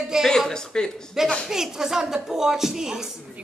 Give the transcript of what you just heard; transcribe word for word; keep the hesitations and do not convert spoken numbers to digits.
Petrus, Petrus. Bij de Petrus aan de poort stiet.